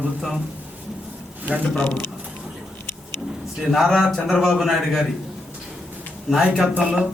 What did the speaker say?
ప్రభుత్వం, ఫ్రంట్ ప్రభుత్వం శ్రీ నారా చంద్రబాబు నాయుడు గారి నాయకత్వంలో.